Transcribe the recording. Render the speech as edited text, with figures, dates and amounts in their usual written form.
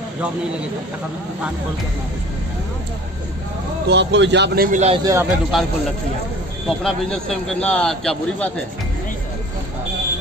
Job नहीं लगे तब तक हम दुकान खोल के अपना कुछ। तो आपको भी जॉब नहीं मिला इसलिए आपने दुकान खोल रखी है, तो अपना बिजनेस स्वयं करना क्या बुरी बात है? नहीं सर।